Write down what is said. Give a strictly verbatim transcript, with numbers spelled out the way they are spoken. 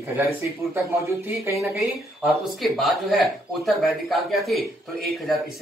हजार ईस्वी पूर्व तक मौजूद थी कहीं ना कहीं। और उसके बाद जो है उत्तर वैदिक काल क्या थी, तो एक हजार।